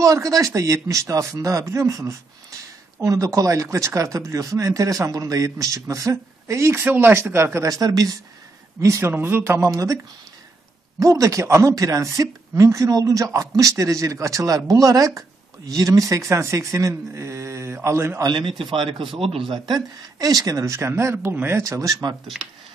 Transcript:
Bu arkadaş da 70'ti aslında, biliyor musunuz? Onu da kolaylıkla çıkartabiliyorsun. Enteresan bunun da 70 çıkması. X'e ulaştık arkadaşlar. Biz misyonumuzu tamamladık. Buradaki ana prensip mümkün olduğunca 60 derecelik açılar bularak 20-80-80'in alameti farikası odur zaten. Eşkenar üçgenler bulmaya çalışmaktır.